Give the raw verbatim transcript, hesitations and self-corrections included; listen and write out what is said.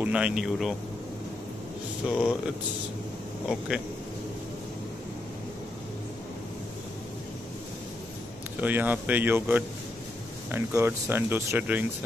Nine euro, so it's okay. तो यहाँ पे yogurt and curds and दूसरे ड्रिंक्स।